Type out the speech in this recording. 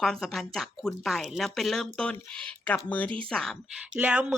ความสัมพันธ์จากคุณไป แล้วไปเริ่มต้นกับมือที่สามแล้วมือ